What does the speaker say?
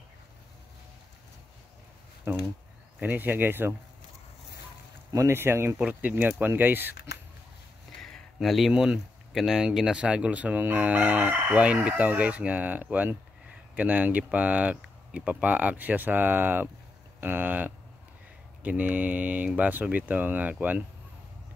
Oh, kani siya guys, oh. Mo ni siyang imported nga kuan guys, nga lemon, kanang ginasagol sa mga wine bitaw guys, nga kuan kanang gipapaak siya sa kining baso bitaw nga kuan.